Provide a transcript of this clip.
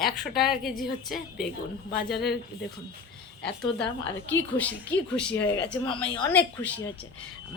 100 টাকা কেজি হচ্ছে বেগুন বাজারের, দেখুন এত দাম। আর কি খুশি, কি খুশি হয়ে গেছে মামাই, অনেক খুশি হয়েছে।